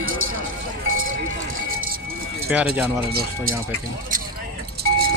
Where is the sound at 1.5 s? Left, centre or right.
Right.